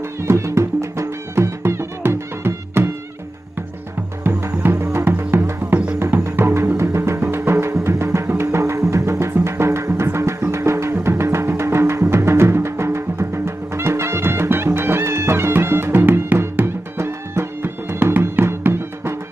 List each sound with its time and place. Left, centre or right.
0.2 s music: right
4.6 s music: right